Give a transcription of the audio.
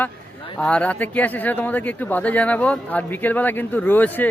আর রাতে কি আসে সেটা তোমাদেরকে একটু বাদে জানাবো। আর বিকেলবেলা কিন্তু রয়েছে।